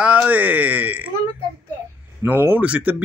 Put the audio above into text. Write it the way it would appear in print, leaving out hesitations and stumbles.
No me tenté. No, lo hiciste bien.